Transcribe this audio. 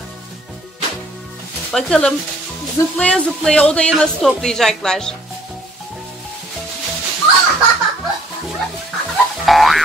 Bakalım zıplaya zıplaya odayı nasıl toplayacaklar?